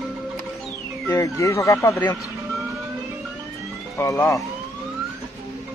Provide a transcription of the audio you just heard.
Erguer e jogar pra dentro. Olha lá, ó.